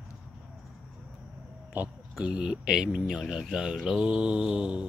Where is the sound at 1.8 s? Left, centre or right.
Right.